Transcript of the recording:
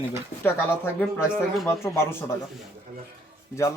নেবেন। একটা কালার থাকবে, প্রাইস থাকবে মাত্র 1200 টাকা। যার।